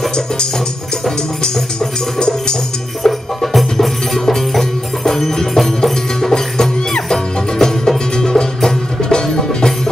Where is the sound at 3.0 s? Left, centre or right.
Centre.